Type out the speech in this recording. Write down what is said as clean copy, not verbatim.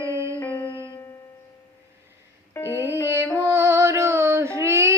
এ মোর।